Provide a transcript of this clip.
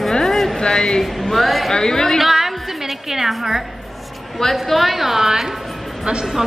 What? Like, what? Are we really? No, I'm Dominican at heart. What's going on? Let's just.